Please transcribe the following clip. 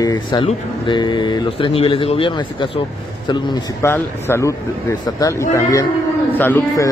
Salud de los tres niveles de gobierno, en este caso salud municipal, salud estatal y también salud federal.